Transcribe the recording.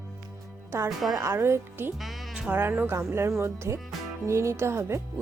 তারপর আরও একটি ছড়ানো গামলার মধ্যে নিয়ে নিতে হবে।